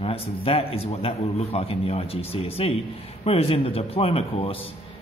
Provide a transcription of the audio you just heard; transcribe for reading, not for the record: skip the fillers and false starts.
All right, so that is what that will look like in the IGCSE, whereas in the diploma course,